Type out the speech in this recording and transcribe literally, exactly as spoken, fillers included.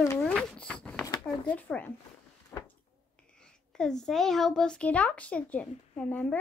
The roots are good for him because they help us get oxygen, remember?